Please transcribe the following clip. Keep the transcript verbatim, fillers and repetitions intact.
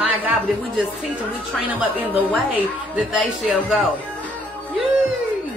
My God, but if we just teach them, we train them up in the way that they shall go. Yay.